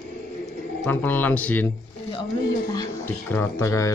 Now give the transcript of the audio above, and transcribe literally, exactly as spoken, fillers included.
Pelan-pelan, Sin. Ya Allah, iya ta. Digerata kae.